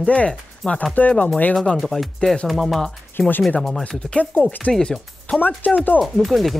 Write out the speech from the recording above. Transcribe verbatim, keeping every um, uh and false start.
で、まあ、例えばもう映画館とか行ってそのまま紐締めたままにすると結構きついですよ。止まっちゃうとむくんでき